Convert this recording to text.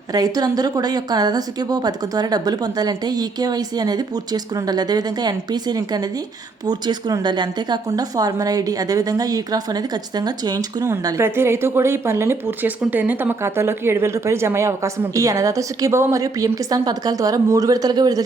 రైతులందరూ కూడా ఈ యొక్క అన్నదాత సుఖీభవ పథకం ద్వారా డబ్బులు పొందాలంటే ఈకేవైసీ అనేది పూర్తి చేసుకుని ఉండాలి. అదేవిధంగా ఎన్పీసీఐ లింక్ అనేది పూర్తి చేసుకుని ఉండాలి. అంతేకాకుండా ఫార్మర్ ఐడి, అదేవిధంగా ఈ క్రాఫ్ అనేది ఖచ్చితంగా చేయించుకుని ఉండాలి. ప్రతి రైతు కూడా ఈ పనులన్నీ పూర్తి చేసుకుంటేనే తమ ఖాతాలోకి 7,000 రూపాయలు జమ అయ్యే అవకాశం ఉంటుంది. ఈ అన్నదాత సుఖీభవ మరియు పీఎం కిసాన్ పథకాల ద్వారా 3 విడతలుగా విడుదల.